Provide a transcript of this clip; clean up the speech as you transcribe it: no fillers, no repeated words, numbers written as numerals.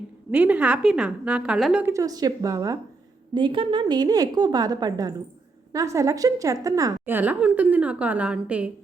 నేను హ్యాపీనా? నా కళ్ళలోకి చూసి చెప్పు బావా. నీకన్నా నేనే ఎక్కువ బాధపడ్డాను. నా సెలక్షన్ చెత్తనా? ఎలా ఉంటుంది నాకు అలా అంటే?